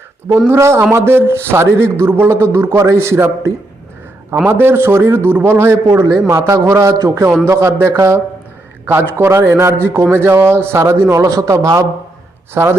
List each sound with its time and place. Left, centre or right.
0.5 s a man's voice: right
6.1 s a man's voice: right
11.2 s a man's voice: right